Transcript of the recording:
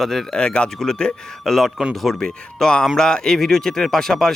তাদের গাছগুলোতে লটকন ধরবে। তো আমরা এই ভিডিও চিত্রের পাশাপাশি।